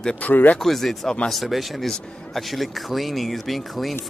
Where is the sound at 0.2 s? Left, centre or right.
Left.